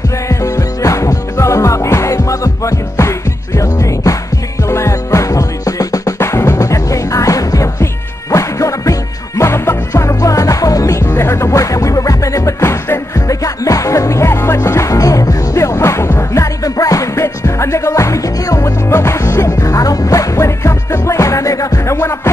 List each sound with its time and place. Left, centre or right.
0.3 s music: left
6.1 s music: left
21.9 s music: left